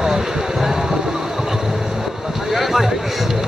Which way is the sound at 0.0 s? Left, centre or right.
Centre.